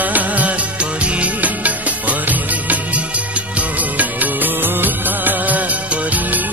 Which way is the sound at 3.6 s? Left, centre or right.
Right.